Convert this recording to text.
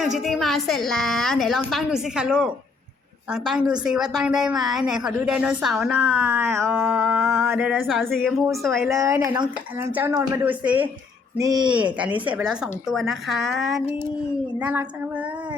ชุติมาเสร็จแล้วไหนลองตั้งดูสิคะลูก ลองตั้งดูซิว่าตั้งได้ไหมไหนขอดูไดโนเสาร์หน่อยอ๋อไดโนเสาร์สีชมพูสวยเลยไหนน้องน้องเจ้านนท์มาดูซินี่แต่นี้เสร็จไปแล้วสองตัวนะคะ นี่น่ารักจังเลย